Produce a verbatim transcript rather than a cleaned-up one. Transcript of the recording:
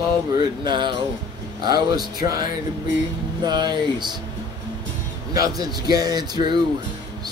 Over it now. I was trying to be nice. Nothing's getting through.